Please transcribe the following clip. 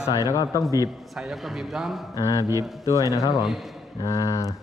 ใส่แล้วก็ต้องบีบ ใส่แล้วก็บีบน้ำ บีบด้วยนะครับผม